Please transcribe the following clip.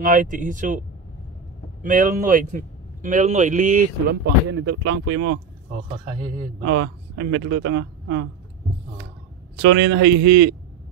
Ngai tih hi chu mel nuai li lampang hian ni deuh tlangpui maw? Aw, kha kha hei hi. Aw, hei met lut anga. Chuanin hei hi.